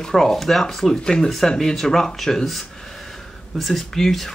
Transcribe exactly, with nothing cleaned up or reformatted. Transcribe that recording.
Crop, the absolute thing that sent me into raptures was this beautiful